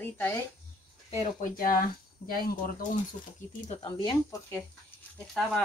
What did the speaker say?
Pero pues ya engordó un su poquitito también, porque estaba.